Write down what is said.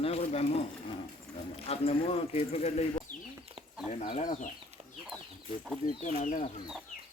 కూడా బెమ్మం అతనేమో టేప్ రికార్డులు. నేను నడలేను అసలు. చెప్పు తీస్తే నడలేను అసలు.